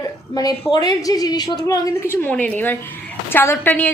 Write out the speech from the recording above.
মানে পরের যে জিনিসপত্রগুলো আমার কিন্তু কিছু মনে নেই, মানে চাদরটা নিয়ে।